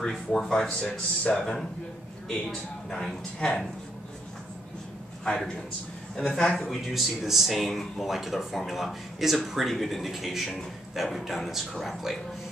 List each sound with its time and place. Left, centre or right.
0.0 s a man's voice: centre
0.7 s speech: left
0.9 s a man's voice: centre
5.2 s a man's voice: centre
6.4 s a man's voice: centre
7.2 s speech: centre